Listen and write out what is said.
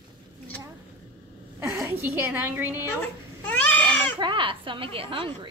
Yeah. You getting hungry now? I'm gonna cry, so I'm gonna get hungry.